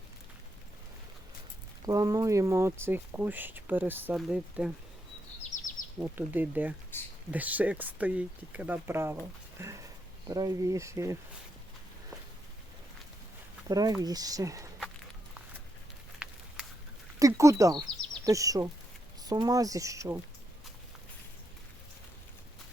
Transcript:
Плануємо оцей кущ пересадити отуди, де шек стоїть, тільки направо. Правіше. Правіше. Ти куди? Ти що? С ума зійшов?